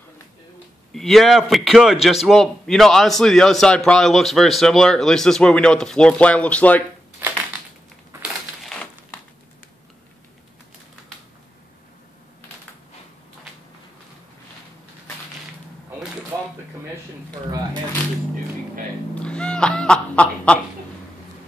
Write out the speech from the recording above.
Yeah, if we could, just, well, you know, honestly, the other side probably looks very similar. At least this way we know what the floor plan looks like. And we could bump the commission for hazardous duty pay.